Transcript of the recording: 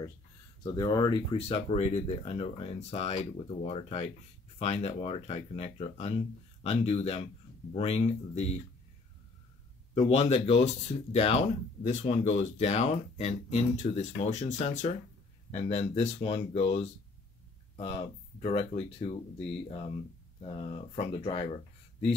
So they're already pre-separated. They're inside with the Watertite. You find that Watertite connector, undo them, bring the one that goes down, this one goes down and into this motion sensor, and then this one goes directly to the from the driver.